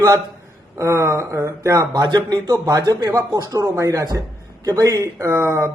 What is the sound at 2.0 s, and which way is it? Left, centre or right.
A man's voice, right.